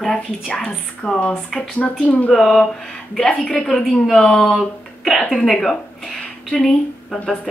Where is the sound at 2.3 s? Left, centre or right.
Centre.